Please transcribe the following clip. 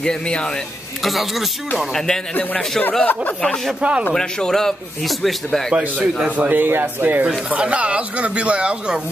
Get me on it. Because I was gonna shoot on him. And then when I showed up, What the fuck is your problem? When I showed up, he switched the back. But shoot, that's like They got scared. Nah, I was gonna be like, I was gonna.